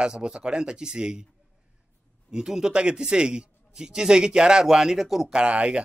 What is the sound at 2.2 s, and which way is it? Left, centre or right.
A man's voice, centre.